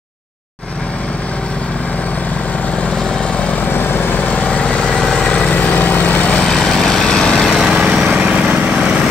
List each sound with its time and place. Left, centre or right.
3.7 s lawn mower: left
4.5 s vehicle: centre; by 6.4 s left
6.4 s vehicle: centre
7.7 s a sound: right
8.5 s vehicle: right